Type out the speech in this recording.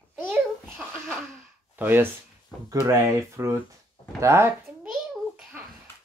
Piłka. To jest grapefruit, tak? Piłka.